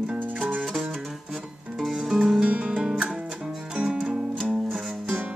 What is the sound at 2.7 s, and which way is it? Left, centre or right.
Music, centre.